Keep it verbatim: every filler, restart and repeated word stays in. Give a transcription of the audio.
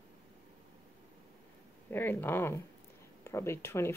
Very long, probably twenty.